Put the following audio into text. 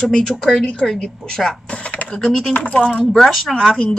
Medyo curly-curly po siya. Gagamitin ko po ang brush ng aking